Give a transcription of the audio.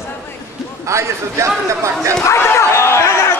Айде с дясната пак, дясната. Ай така!